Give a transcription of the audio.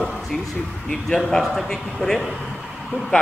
করছি, সেই নির্জন বাসটাকে কি করে খুব।